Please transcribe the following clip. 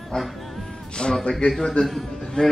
أنا طقيت واحدة.